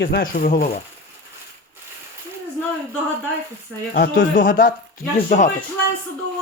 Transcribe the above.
Я знаю, що ви голова? Я не знаю, догадайтеся. Якщо А то здогадати, тоді якщо ви здогадок. член судового.